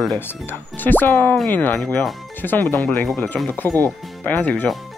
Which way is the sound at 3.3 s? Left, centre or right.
Left.